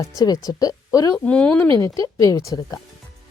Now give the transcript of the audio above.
അടച്ച് വെച്ചിട്ട് ഒരു 3 മിനിറ്റ് വേവിച്ചെടുക്കാം.